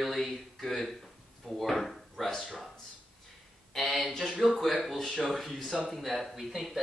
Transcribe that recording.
Really good for restaurants. And just real quick, we'll show you something that we think that